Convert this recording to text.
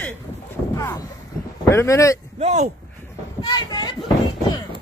Wait a minute. No. Hey, man, put me down.